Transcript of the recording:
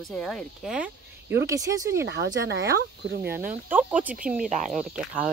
보세요. 이렇게 요렇게 새순이 나오잖아요. 그러면은 또 꽃이 핍니다. 요렇게 가을.